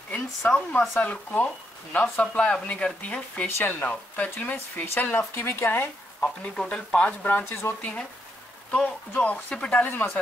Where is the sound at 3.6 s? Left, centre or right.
Left.